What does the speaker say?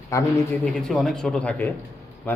আমি নিজে দেখেছি অনেক ছোট থাকে।